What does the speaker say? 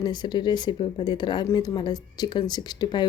रेसिपीमध्ये. तर आज मी तुम्हाला चिकन 65.